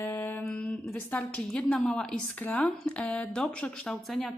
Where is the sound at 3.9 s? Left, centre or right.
Centre.